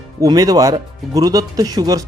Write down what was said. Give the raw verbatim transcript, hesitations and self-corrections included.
उमेदवार गुरुदत्त शुगर.